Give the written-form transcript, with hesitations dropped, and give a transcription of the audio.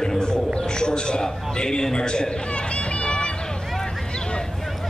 Number 4, shortstop, Damian Marchetti.